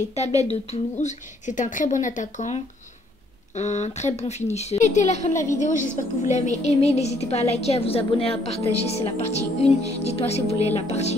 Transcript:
Les tablettes de Toulouse. C'est un très bon attaquant, un très bon finisseur. C'était la fin de la vidéo, j'espère que vous l'avez aimé. N'hésitez pas à liker, à vous abonner, à partager. C'est la partie 1. Dites-moi si vous voulez la partie